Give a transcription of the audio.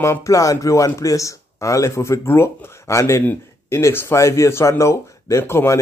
And plant we one place and left we grow, and then in next 5 years from now, they come and